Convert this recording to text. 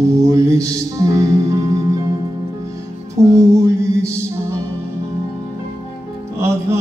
Ληστή πούλησα τα.